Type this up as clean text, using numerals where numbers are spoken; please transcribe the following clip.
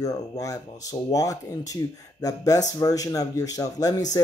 Your arrival. So walk into the best version of yourself. Let me say